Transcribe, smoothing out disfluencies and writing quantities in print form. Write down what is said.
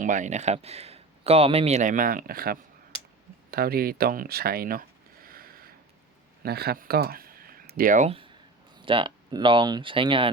ใบนะครับ ก็ไม่มีอะไรมากนะครับ เท่าที่ต้องใช้เนาะ นะครับ ก็ เดี๋ยว จะลองใช้งาน